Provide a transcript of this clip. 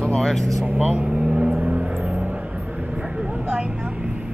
Zona Oeste de São Paulo. Não dói, não.